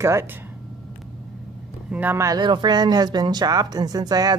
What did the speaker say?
Cut. Now my little friend has been chopped, and since I had